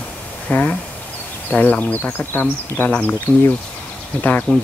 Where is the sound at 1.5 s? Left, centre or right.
Left.